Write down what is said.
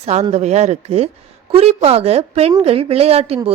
சார்ந்தவையா இருக்கு. குறிப்பாக பெண்கள் விளையாட்டின் போது.